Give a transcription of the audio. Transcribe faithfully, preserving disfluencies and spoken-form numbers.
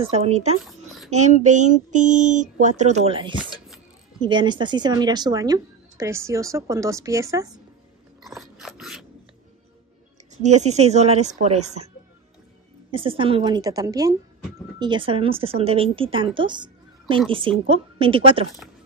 Está bonita. En veinticuatro dólares. Y vean, esta sí se va a mirar su baño. Precioso, con dos piezas. dieciséis dólares por esa. Esta está muy bonita también. Y ya sabemos que son de veintitantos. veinticinco, veinticuatro.